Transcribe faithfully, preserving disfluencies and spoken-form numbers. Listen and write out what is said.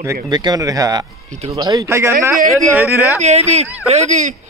Back camera দেখা। ভিতৰৰ পৰা। হাই গান না? এই দি। এই দি।